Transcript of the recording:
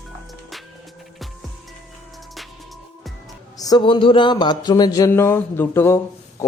So বন্ধুরা, বাথরুমের জন্য দুটো।